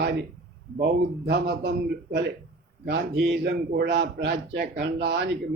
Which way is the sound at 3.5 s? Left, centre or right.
Right.